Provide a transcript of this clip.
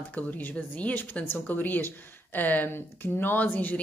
De calorias vazias, portanto são calorias que nós ingerimos.